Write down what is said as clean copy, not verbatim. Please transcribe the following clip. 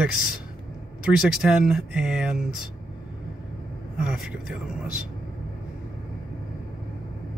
3610 and I forget what the other one was.